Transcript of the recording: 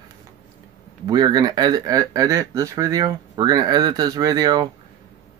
We are going to edit this video. We're going to edit this video.